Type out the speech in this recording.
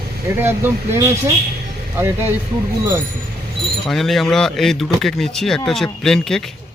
এটা একদম প্লেন আছে, আর এটা এই ফ্রুটগুলো আছে। ফাইনালি আমরা এই দুটো কেক নিচ্ছি, একটা হচ্ছে প্লেন কেক।